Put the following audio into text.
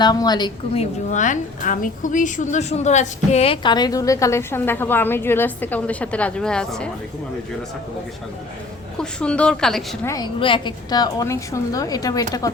আসসালামু আলাইকুম এভরিওয়ান। আমি খুবই সুন্দর সুন্দর আজকে কানের দুলের কালেকশন দেখাবো। আমির জুয়েলার্স থেকে আমাদের সাথে রাজু ভাই আছে। আসসালামু আলাইকুম, আমি জুয়েলার্স আপনাদেরকে স্বাগত। খুব সুন্দর কালেকশন। হ্যাঁ, এগুলো এক একটা অনেক সুন্দর। এটা ওয়েটটা কত?